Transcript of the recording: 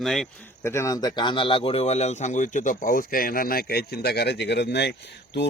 नाही. त्याच्यानंतर कांदा लागवडीवाल्याला सांगू इच्छितो, पाऊस काही येणार नाही, काही चिंता करायची गरज नाही. तूर.